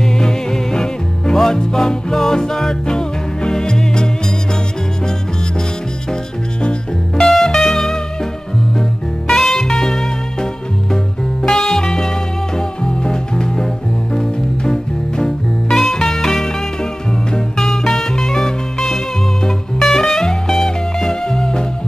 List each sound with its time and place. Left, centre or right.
0.0 s music: centre
7.2 s music: centre
9.3 s music: centre
17.6 s music: centre